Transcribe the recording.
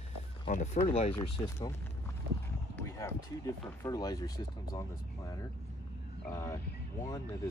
On the fertilizer system, we have two different fertilizer systems on this planter. One that is